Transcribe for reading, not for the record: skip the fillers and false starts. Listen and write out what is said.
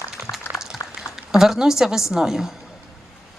Вернуся весною.